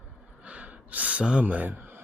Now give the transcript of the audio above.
Саме.